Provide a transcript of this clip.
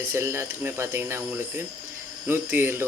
எல்லாத்துக்குமே பார்த்தீங்கன்னா உங்களுக்கு 107.